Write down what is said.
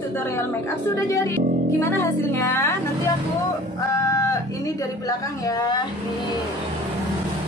Tutorial make up sudah jadi. Gimana hasilnya? Nanti aku ini dari belakang ya. Nih.